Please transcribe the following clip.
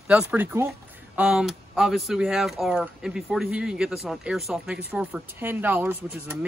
That was pretty cool. Obviously, we have our MP40 here. You can get this on Airsoft Megastore for $10, which is